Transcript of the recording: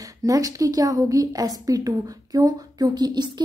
Next की क्या होगी? sp2। क्यों? क्योंकि इसके